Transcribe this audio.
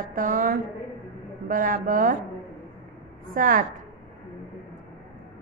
3 બરાબર 7.